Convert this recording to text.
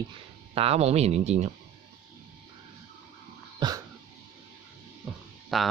ตาก็มองไม่เห็นจริงๆครับ ตา